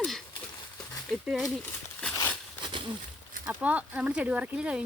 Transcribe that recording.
എട്ടുകാലി. അപ്പോൾ നമ്മുടെ ചെടി പറിക്കൽ കഴിഞ്ഞു.